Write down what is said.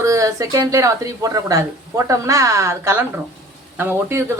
ஒரு செகண்ட்லேயே நம்ம திருப்பி போட்டுறக்கூடாது. போட்டோம்னா அது கலண்டுரும். நம்ம ஒட்டி இருக்கிறது.